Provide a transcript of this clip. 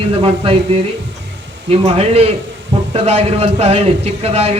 ಮಾಡ್ತಾ ಇದ್ದೀರಿ. ನಿಮ್ಮ ಹಳ್ಳಿ ಪುಟ್ಟದಾಗಿರುವಂಥ ಹಳ್ಳಿ, ಚಿಕ್ಕದಾಗಿ.